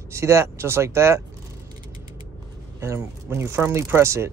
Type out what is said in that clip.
See that? Just like that. And when you firmly press it,